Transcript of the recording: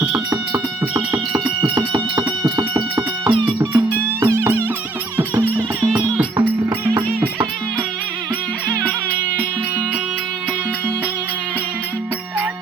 (no speech)